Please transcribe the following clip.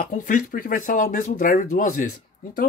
conflito, porque vai instalar o mesmo driver duas vezes. Então